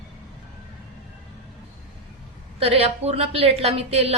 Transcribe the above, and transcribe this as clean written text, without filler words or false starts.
तर या पूर्ण प्लेटला मी तेल.